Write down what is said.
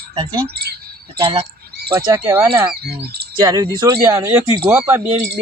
ચાલશે 50 લાખ. 50 કહેવાના. 4 સુધી છોડી દેવાનું. એક વીઘો પણ બે.